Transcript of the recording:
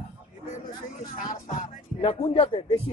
না, কোন জাতের? দেশি?